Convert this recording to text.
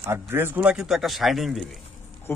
আর ড্রেসগুলো কিন্তু একটা শাইনিং দিবে। খুব।